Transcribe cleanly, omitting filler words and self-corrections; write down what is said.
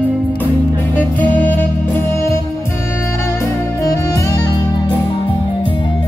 (no speech)